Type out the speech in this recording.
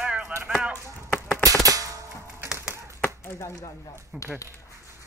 Let him out. Oh, he's out, he's out, he's out. Okay.